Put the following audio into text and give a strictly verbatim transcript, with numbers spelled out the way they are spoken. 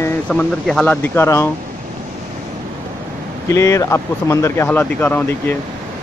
समंदर के हालात दिखा रहा हूँ, क्लियर आपको समंदर के हालात दिखा रहा हूँ। देखिए।